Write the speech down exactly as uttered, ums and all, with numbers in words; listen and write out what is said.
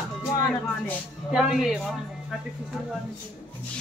One. Artificial one.